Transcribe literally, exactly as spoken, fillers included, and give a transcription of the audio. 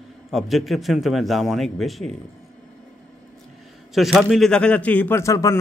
Objective সিমটমের দাম অনেক বেশি। তো সব মিলিয়ে দেখা যাচ্ছে হিপার সালফার।